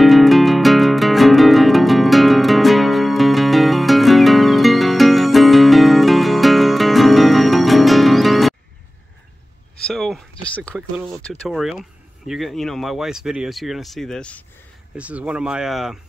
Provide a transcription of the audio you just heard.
So just a quick little tutorial. You're gonna, you know, my wife's videos, you're gonna see this. This is one of my